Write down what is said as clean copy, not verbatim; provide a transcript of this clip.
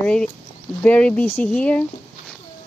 Very, very busy here.